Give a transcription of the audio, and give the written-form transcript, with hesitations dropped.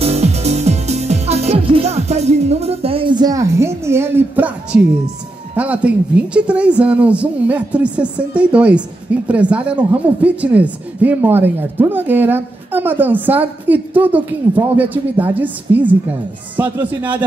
A candidata de número 10 é a Reniele Prates. Ela tem 23 anos, 1,62 m, empresária no ramo fitness e mora em Arthur Nogueira, ama dançar e tudo que envolve atividades físicas. Patrocinada